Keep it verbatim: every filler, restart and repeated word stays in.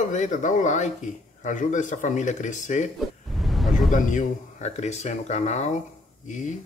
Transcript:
Aproveita, dá o like, ajuda essa família a crescer, ajuda a Nil a crescer no canal e